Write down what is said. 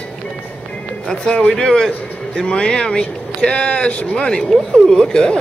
That's how we do it in Miami. Cash money. Woo, look at that.